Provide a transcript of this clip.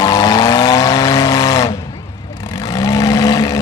(no speech)